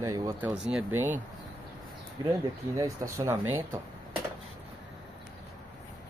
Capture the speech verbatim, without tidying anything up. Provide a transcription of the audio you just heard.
Aí, o hotelzinho é bem grande aqui, né? Estacionamento, ó.